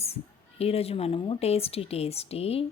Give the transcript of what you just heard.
ఈరోజు మనము tasty tasty.